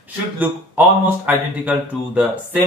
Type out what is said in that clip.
should look almost identical to the same.